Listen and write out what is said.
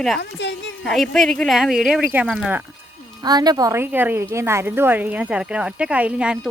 ഇപ്പൊ ഇരിക്കില്ല, ഞാൻ വീഡിയോ പിടിക്കാൻ വന്നതാ. അതിന്റെ പുറകിൽ കയറിയിരിക്കും. ഈ നരുത് വഴിക്കണ ചെറുക്കനെ ഒറ്റ കയ്യിൽ ഞാൻ.